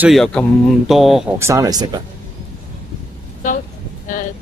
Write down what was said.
需要有咁多學生嚟食啊？ So.